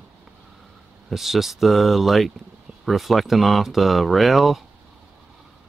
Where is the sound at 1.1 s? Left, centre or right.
Centre.